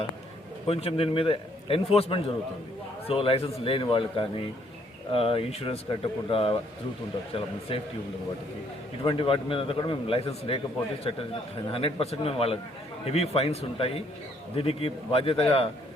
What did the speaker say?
కొంచెం దీని మీద ఎన్ఫోర్స్మెంట్ జరుగుతుంది. సో లైసెన్స్ లేని వాళ్ళు కానీ, ఇన్సూరెన్స్ కట్టకుండా తిరుగుతుంటారు చాలా మంది, సేఫ్టీ ఉండదు వాటికి. ఇటువంటి వాటి మీద కూడా మేము లైసెన్స్ లేకపోతే చట్ట 100% మేము వాళ్ళ హెవీ ఫైన్స్ ఉంటాయి. దీనికి బాధ్యతగా.